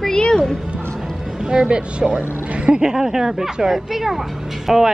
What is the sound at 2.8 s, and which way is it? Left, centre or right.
A woman's voice, centre.